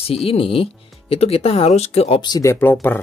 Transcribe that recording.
Ini itu kita harus ke opsi developer.